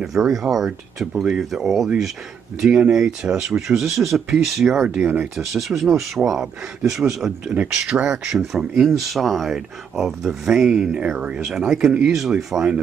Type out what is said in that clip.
It very hard to believe that all these DNA tests, which was, this is a PCR DNA test, this was no swab, this was an extraction from inside of the vein areas, and I can easily find